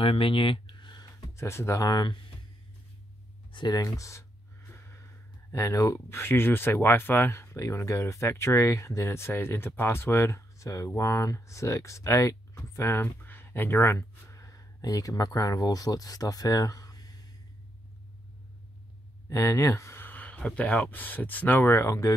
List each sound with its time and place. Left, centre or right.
0.2 s a sound: left
1.3 s speech: left
1.8 s speech: left
3.7 s speech: left
5.5 s speech: left
13.9 s speech: left
19.2 s speech: left
20.1 s speech: centre
21.7 s speech: left